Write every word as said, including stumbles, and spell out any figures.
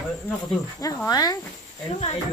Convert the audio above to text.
Nó có từ. Nó hỏi.